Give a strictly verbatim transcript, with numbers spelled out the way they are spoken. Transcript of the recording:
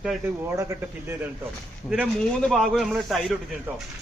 ആയിട്ട് ഓടൊക്കെ ഇട്ട് ഫില്ല് ചെയ്തിട്ടോ. ഇതിന്റെ മൂന്ന് ഭാഗവും നമ്മൾ ടൈൽ ഒട്ടിച്ചിട്ടോ.